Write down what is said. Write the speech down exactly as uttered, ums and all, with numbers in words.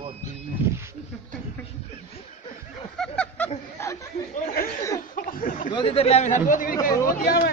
दो इधर ले आवे सर, दो दी दो दिया।